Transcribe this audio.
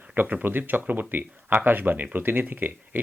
doctor প্রদীপ চক্রবর্তী আকাশবাণীর প্রতিনিধিকে এই